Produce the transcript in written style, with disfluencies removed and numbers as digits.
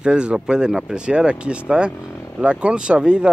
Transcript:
Ustedes lo pueden apreciar, aquí está la consabida